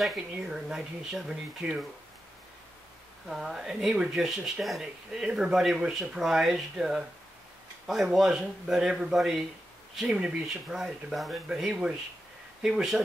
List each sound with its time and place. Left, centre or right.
0.0 s speech: centre
3.3 s speech: centre